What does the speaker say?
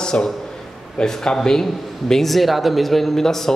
Vai ficar bem, bem zerada mesmo a iluminação.